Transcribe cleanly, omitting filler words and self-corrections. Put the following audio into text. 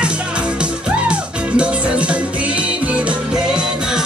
No seas tan tímida, nena.